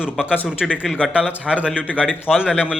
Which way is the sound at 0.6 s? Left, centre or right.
Centre.